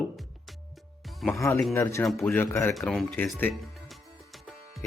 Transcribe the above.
మహాలింగార్చన పూజా కార్యక్రమం చేస్తే.